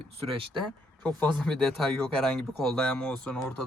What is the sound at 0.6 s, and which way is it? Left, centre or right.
Speech, centre.